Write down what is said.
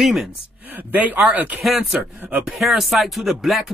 Demons. They are a cancer, a parasite to the black.